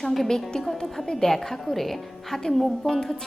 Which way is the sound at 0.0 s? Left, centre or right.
Centre.